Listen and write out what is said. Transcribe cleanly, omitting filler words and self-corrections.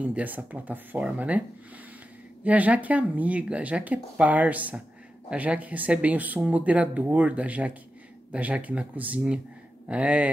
Dessa plataforma, né? E a Jaque é amiga, a Jaque é parça, a Jaque recebe bem, eu sou um moderador da Jaque na Cozinha.